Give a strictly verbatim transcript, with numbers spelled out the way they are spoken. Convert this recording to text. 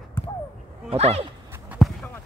왔다.